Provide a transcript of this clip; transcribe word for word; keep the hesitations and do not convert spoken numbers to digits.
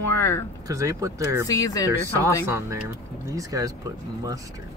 More Because they put their, their seasoned or something. sauce on there. These guys put mustard.